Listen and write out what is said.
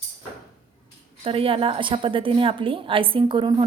तर याला अशा पद्धतीने आपली आयसिंग करून होणार.